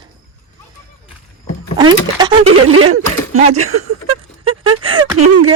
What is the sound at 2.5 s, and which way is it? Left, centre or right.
Speech, right.